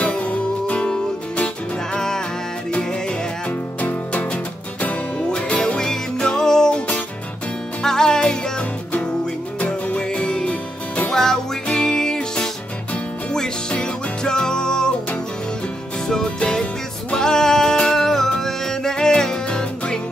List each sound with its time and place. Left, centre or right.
0.0 s music: left
2.0 s music: centre
7.8 s music: centre
9.7 s music: left
16.3 s music: centre